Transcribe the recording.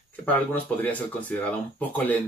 Que para algunos podría ser considerada un poco lenta.